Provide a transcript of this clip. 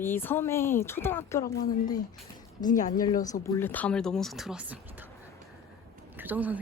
이 섬에 초등학교라고 하는데 문이 안 열려서 몰래 담을 넘어서 들어왔습니다. 교장 선생님.